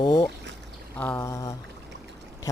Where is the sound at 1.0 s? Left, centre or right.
Left.